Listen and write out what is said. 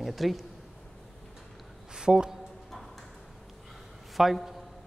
3, 4, 5.